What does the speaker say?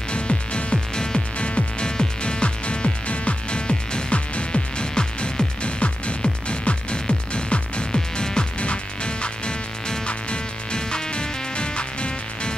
(no speech)